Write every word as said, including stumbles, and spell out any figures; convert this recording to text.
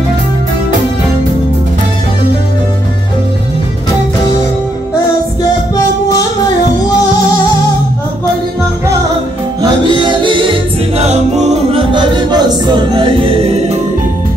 Eske pe mwana ya roi akolinganga? Abieli ntina amour nanga liboso na ye.